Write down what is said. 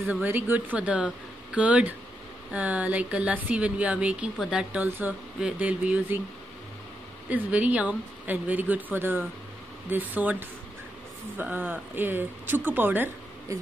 Is very good for the curd, like a lassi when we are making, for that also they'll be using. This is very yum and very good for this Sonth Chukku powder. Is